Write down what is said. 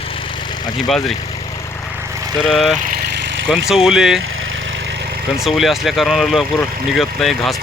आणि ही बाजरी. तर कणसं ओले असल्याकारणानं लवकर निघत नाही घास.